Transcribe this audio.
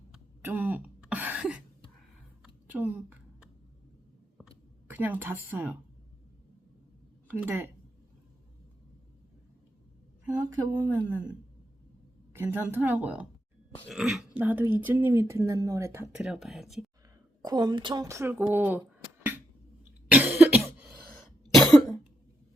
좀 그냥 잤어요. 근데 생각해보면은 괜찮더라고요. 나도 이주님이 듣는 노래 다 들어봐야지. 코 엄청 풀고.